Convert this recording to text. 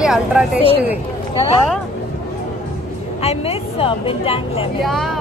Ultra tasty. I miss Bintang lemon. Yeah.